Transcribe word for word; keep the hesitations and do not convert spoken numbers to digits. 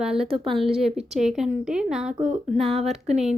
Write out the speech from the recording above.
వాళ్ళతో పనులు చేపించే కంటే నాకు నా వర్క్ నేను.